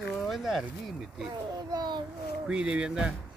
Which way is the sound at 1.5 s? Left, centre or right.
Right.